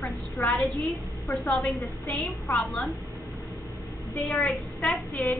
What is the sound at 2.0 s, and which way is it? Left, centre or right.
Speech, left.